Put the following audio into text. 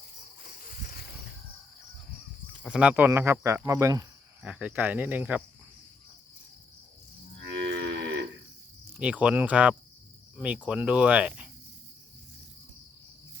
ลักษณะต้นนะครับก็มาเบิงไกลๆนิดนึงครับ มีขนครับ มีขนด้วย